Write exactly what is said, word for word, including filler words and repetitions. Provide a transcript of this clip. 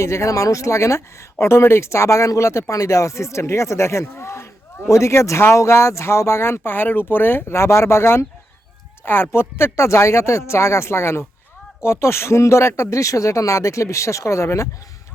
যেখানে মানুষ লাগে না, অটোমেটিক চা বাগানগুলোতে পানি দেওয়ার সিস্টেম, ঠিক আছে। দেখেন ওইদিকে ঝাউ গাছ, ঝাউ বাগান, পাহাড়ের উপরে রাবার বাগান, আর প্রত্যেকটা জায়গাতে চা গাছ লাগানো। কত সুন্দর একটা দৃশ্য, যেটা না দেখলে বিশ্বাস করা যাবে না।